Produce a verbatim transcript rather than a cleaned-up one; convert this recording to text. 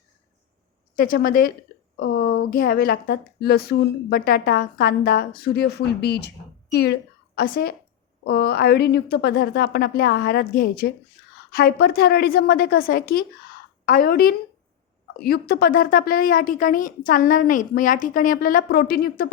त्याच्यामध्ये घ्यावे लागतात. लसूण, बटाटा, कांदा, सूर्यफूल बीज, तीळ असे आयोडीनयुक्त पदार्थ आपण आपल्या आहारात घ्यायचे. हायपरथायरॉइडिझममध्ये कसं आहे की आयोडीन युक्त पदार्थ आपल्याला या ठिकाणी चालणार नाहीत. मग या ठिकाणी आपल्याला प्रोटीनयुक्त.